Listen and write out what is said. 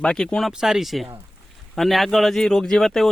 બાકી કુણપ સારી છે. અને આગળ હજી રોગ જીવાત.